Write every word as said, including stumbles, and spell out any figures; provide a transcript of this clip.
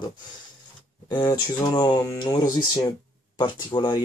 Eh, ci sono numerosissime particolarità.